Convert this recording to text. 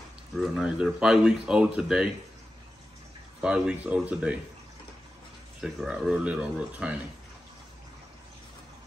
Real nice. They're 5 weeks old today. 5 weeks old today. Check her out. Real little, real tiny.